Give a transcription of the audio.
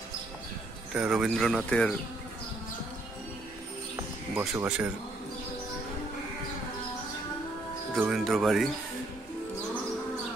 এটা রবীন্দ্রনাথের বসবাসের রবীন্দ্র বাড়ি।